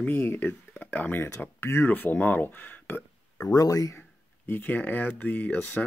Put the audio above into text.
Me, I mean, it's a beautiful model, but really, you can't add the